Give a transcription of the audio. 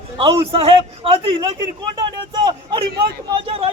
अहो साहेब, आधी लगीन कोंढाण्याचं आणि मग माझ्या.